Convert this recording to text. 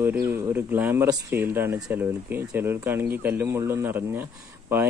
ഒരു ഗ്ലാമറസ് ഫീൽഡാണ് ചിലവർക്ക്. ചിലവർക്കാണെങ്കിൽ കല്ലും മുള്ളും നിറഞ്ഞ.